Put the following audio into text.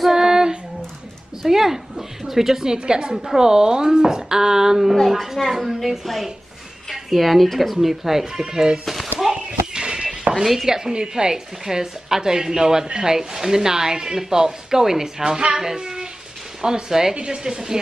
So yeah, so we just need to get some prawns and some new plates. Yeah, I need to get some new plates because I don't even know where the plates and the knives and the forks go in this house because honestly, you just disappear.